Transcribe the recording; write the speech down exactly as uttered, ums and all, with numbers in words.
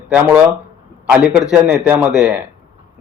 त्यामुळं अलीकडच्या नेत्यामध्ये.